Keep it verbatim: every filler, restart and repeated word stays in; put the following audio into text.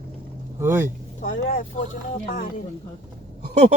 เฮ้ย ถอยไม่ได้ฟอร์จูเนอร์ป้าดิ คนเขา